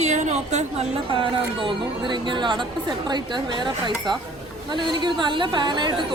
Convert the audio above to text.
ചെയ്യാനൊക്കെ നല്ല പാനാന്ന് തോന്നുന്നു. ഇതിനിങ്ങനെ ഒരു അടപ്പ് സെപ്പറേറ്റ്, വേറെ പ്രൈസാ. എന്നാലും എനിക്കൊരു നല്ല പാനായിട്ട്.